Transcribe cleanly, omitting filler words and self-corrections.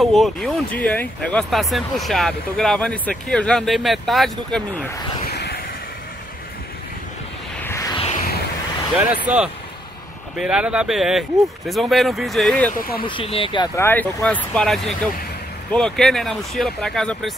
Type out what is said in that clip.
O outro. E um dia, hein? O negócio tá sendo puxado. Eu tô gravando isso aqui, eu já andei metade do caminho. E olha só, a beirada da BR. Vocês vão ver no vídeo aí, eu tô com uma mochilinha aqui atrás. Tô com umas paradinhas que eu coloquei, né, na mochila pra caso eu precise.